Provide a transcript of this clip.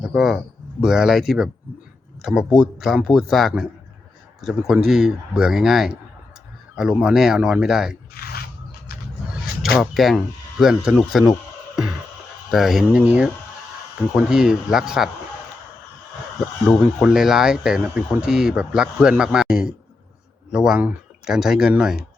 แล้วก็เบื่ออะไรที่แบบ ทำมาพูดซ้ำพูดซากเนี่ย ก็จะเป็นคนที่เบื่อง่ายๆ อารมณ์เอาแน่เอานอนไม่ได้ ชอบแกล้งเพื่อนสนุกสนุก แต่เห็นอย่างนี้ เป็นคนที่รักสัตว์ ดูเป็นคนร้ายๆแต่เป็นคนที่แบบรักเพื่อนมากๆ ระวังการใช้เงินหน่อย